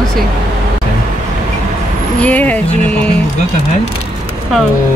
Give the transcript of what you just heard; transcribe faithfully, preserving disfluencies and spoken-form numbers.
से ये है जी। का है। हाँ।